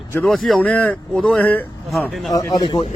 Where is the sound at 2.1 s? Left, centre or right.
Centre.